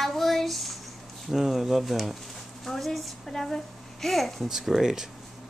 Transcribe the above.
Flowers. Oh, I love that. Roses, whatever. That's great.